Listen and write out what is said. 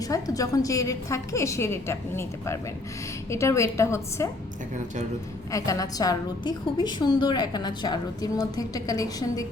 হয়। তো যখন যে রেট থাকে সেই রেটে আপনি নিতে পারবেন। এটার ওয়েটটা হচ্ছে 1 আনা 4 রতি। 1 আনা 4 রতি। খুবই সুন্দর 1 আনা 4 রতির মধ্যে একটা কালেকশন।